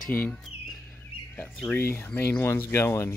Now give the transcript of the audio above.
Got three main ones going.